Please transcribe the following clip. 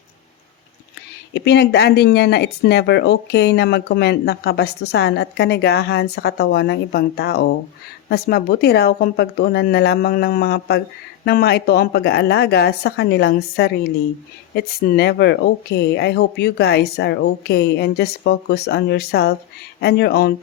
Ipinagdaan din niya na it's never okay na mag-comment ng kabastusan at kanegahan sa katawan ng ibang tao. Mas mabuti raw kung pagtuunan na lamang ng mga ito ang pag-aalaga sa kanilang sarili. It's never okay. I hope you guys are okay and just focus on yourself and your own.